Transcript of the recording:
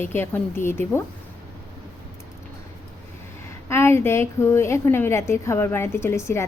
এখন দিয়ে দেবো। আর দেখো এখন আমি রাতের খাবার বানাতে চলেছি।